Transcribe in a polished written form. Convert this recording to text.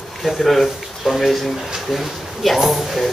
Capital fundraising thing? Yes. Oh, okay.